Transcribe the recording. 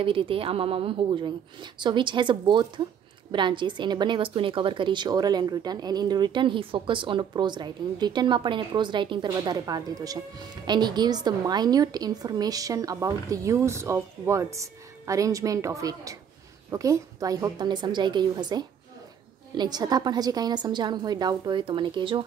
એવી રીતે આમ આમ આમ હોવું જોઈએ. So which has a both branches. એને બંને વસ્તુને કવર કરી છે, oral and written. And in written he focus on a prose writing. રિટનમાં પણ એને પ્રોઝ રાઇટિંગ પર વધારે ભાર દીધો છે. And he gives the minute information about the use of words, arrangement of it. Okay, તો I hope તમને સમજાઈ ગયું હશે. ને છતાં પણ હજી કાંઈ ન સમજાણું હોય, ડાઉટ હોય તો મને કહેજો.